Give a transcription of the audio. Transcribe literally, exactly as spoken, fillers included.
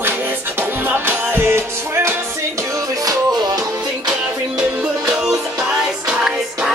Hands on my body. Swear I've seen you before. I think I remember those eyes, eyes, eyes.